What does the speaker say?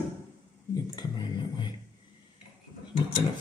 You come around that way. It's not going to